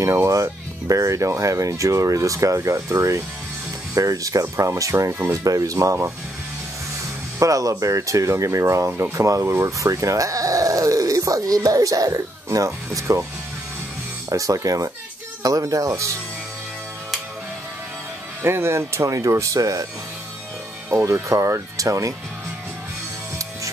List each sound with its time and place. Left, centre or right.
0.3 s speech: right
7.3 s speech: right
9.4 s speech: right
14.3 s speech: right
18.4 s speech: right
20.9 s speech: right